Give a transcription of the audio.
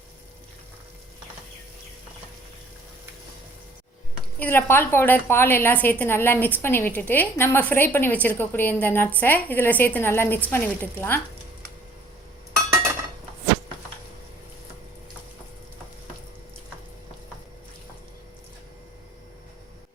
இதில் பால் பவுடர், பால் எல்லாம் சேர்த்து நல்லா மிக்ஸ் பண்ணி விட்டுட்டு நம்ம ஃப்ரை பண்ணி வச்சுருக்கக்கூடிய இந்த நட்ஸை இதில் சேர்த்து நல்லா மிக்ஸ் பண்ணி விட்டுக்கலாம்.